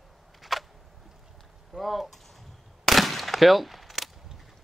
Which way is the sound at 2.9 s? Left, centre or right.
Centre.